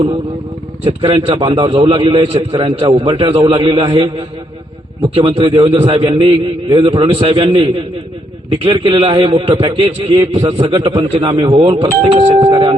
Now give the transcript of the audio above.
शेतकऱ्यांच्या बांधावर जाऊ लागलेलं आहे, शेतकऱ्यांच्या उंबरठ्यावर जाऊ लागलेलं आहे. मुख्यमंत्री देवेंद्र फडणवीस साहेब यांनी डिक्लेअर केलेलं आहे मोठं पॅकेज की सरसकट पंचनामे होऊन प्रत्येक शेतकऱ्यांना.